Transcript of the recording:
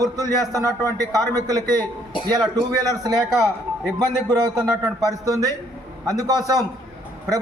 వృత్తులు చేస్తున్నటువంటి కార్మికులకి ఇలా టూ వీలర్స్ లేక ఇబ్బందికి గురవుతున్నటువంటి పరిస్థితి ఉంది. అందుకోసం.